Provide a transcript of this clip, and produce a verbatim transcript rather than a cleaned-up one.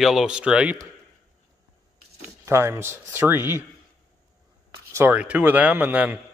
Yellow stripe times three. Sorry, two of them and then